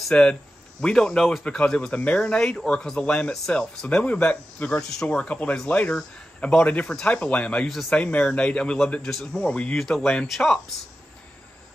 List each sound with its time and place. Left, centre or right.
0.1 s speech: centre
7.6 s a man's voice: centre
8.0 s a man's voice: centre
9.5 s speech: centre
9.8 s a man's voice: centre